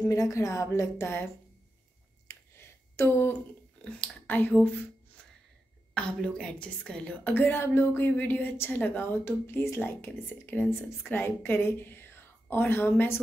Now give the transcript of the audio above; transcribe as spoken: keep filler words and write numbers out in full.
मेरा ख़राब लगता है। तो I hope आप लोग एडजस्ट कर लो। अगर आप लोगों को ये वीडियो अच्छा लगा हो तो प्लीज़ लाइक करें, शेयर करें, सब्सक्राइब करें। और हाँ, मैं।